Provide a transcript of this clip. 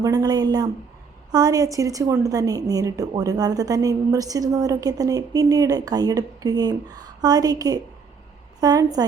ആരോപണങ്ങളെയെല്ലാം ആര്യ ചിരിച്ചുകൊണ്ട് തന്നെ നേരിട്ടു. ഒരു കാലത്ത് തന്നെ വിമർശിച്ചിരുന്നവരൊക്കെ തന്നെ പിന്നീട് കൈയടിക്കുകയും ആര്യയ്ക്ക് ഫാൻസായി.